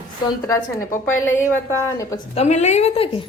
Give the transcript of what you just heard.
સંતરા છે ને પપ્પાએ લઈ આવ્યા હતા અને પછી તમે લઈ આવ્યા હતા કે?